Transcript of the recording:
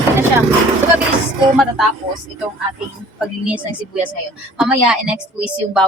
Na siya. So, mabilis ko matatapos itong ating paglinis ng sibuyas ngayon. Mamaya, next ko is yung bawang.